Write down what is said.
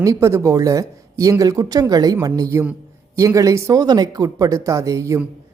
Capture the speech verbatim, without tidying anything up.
மன்னிப்பது போல எங்கள் குற்றங்களை மன்னியும். எங்களை சோதனைக்கு உட்படுத்தாதேயும்.